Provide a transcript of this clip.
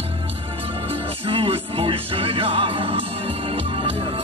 Czułe spojrzenia.